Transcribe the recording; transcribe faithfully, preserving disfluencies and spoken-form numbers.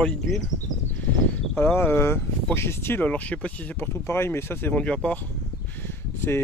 Litres d'huile. Voilà, euh, pas chez Style, alors je sais pas si c'est partout pareil, mais ça c'est vendu à part. C'est